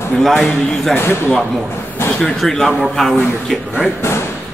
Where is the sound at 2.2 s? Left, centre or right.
Centre.